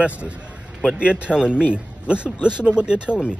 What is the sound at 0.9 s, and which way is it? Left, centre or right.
Speech, right.